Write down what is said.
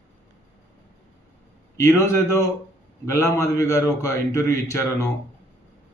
ఈరోజు ఏదో గల్లా మాధవి గారు ఒక ఇంటర్వ్యూ ఇచ్చారనో.